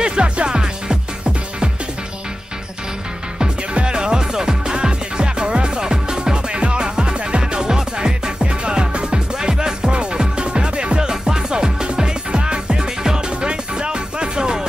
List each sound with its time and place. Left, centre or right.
0.0 s music: right
3.7 s music: right